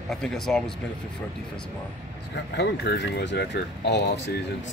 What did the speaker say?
I think that's always benefit for a defensive line. How encouraging was it after all offseason?